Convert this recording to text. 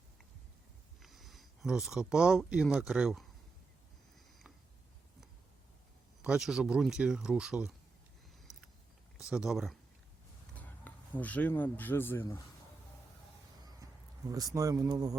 Розкопав і накрив. Бачу, що бруньки рушили. Все добре. Ожина бжезина. Весною минулого